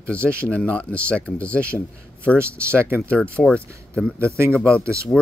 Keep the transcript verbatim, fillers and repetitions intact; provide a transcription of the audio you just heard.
Position and not in the second position. First, second, third, fourth. The, the thing about this word.